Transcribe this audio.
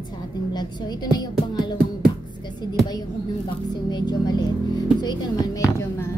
Sa ating vlog. So, ito na yung pangalawang box kasi 'di ba yung unang box yung medyo maliit. So, ito naman medyo